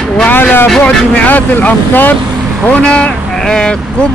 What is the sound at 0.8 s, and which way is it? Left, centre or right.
Speech, left.